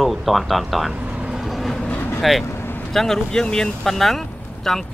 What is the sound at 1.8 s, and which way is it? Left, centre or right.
Vehicle, left.